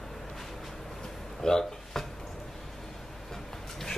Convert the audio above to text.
רק.